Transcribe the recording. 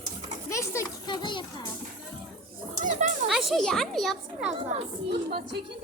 5 dakikada yapar. Anne ben Ayşe ya anne yapsın biraz daha. Çekin.